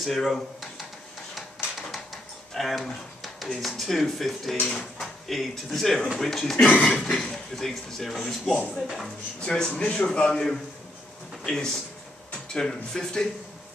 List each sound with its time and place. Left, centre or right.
0.0 s speech: centre
2.5 s speech: centre
6.5 s speech: left
6.9 s speech: centre
9.4 s speech: centre
10.3 s speech: centre